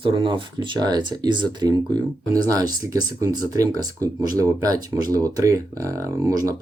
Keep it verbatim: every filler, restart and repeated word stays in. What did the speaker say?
Сторона включається із затримкою. Не знаю, скільки секунд затримка, секунд, можливо, п'ять, можливо, три. Е, можна.